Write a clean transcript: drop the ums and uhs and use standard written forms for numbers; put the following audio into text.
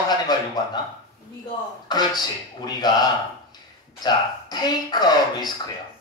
하는 걸 요구한다? 우리가. 그렇지. 우리가 자, take a risk예요.